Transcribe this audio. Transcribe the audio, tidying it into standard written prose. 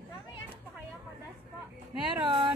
Meron.